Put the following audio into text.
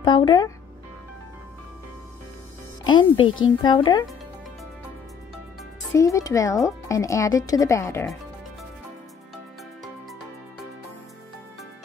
Powder and baking powder. Sieve it well and add it to the batter.